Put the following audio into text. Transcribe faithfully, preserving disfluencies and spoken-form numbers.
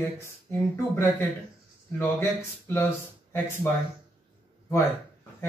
X into bracket log x plus x by y.